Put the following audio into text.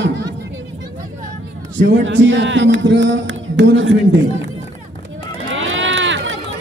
शेवटची आता मात्र 2च मिनिटे.